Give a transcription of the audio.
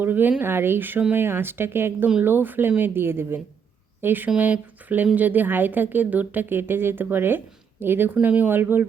করবেন। আর এই সময় আঁচটাকে একদম লো ফ্লেমে দিয়ে দেবেন। এই সময় ফ্লেম যদি হাই থাকে দুধটা কেটে যেতে পারে। এই দেখুন আমি অল্প অল্প।